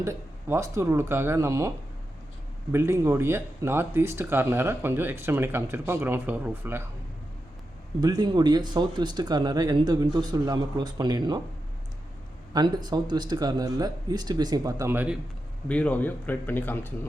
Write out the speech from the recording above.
And வாஸ்து ரூலுக்காக நம்ம பில்டிங்கோடைய north east கார்னரை கொஞ்சம் extend பண்ணி காமிச்சிருக்கோம் கிரவுண்ட் ஃப்ளோர் ரூஃபில். பில்டிங்கோடைய சவுத் வெஸ்ட் கார்னரை எந்த விண்டோஸும் இல்லாமல் க்ளோஸ் பண்ணிடணும். And south west கார்னரில் ஈஸ்ட் ஃபேஸிங் பார்த்த மாதிரி பீரோவையும் ப்ரொவைட் பண்ணி காமிச்சிடணும்.